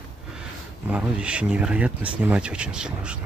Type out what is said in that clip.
Морозище невероятно, снимать очень сложно.